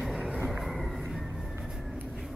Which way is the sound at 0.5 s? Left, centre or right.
Centre.